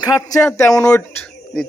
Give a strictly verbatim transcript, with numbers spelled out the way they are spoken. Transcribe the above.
খাচ্ছে তেমন ওয়েট।